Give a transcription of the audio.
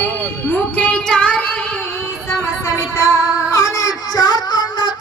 मुखे चारी समसमिता. आणि चार तोंडात.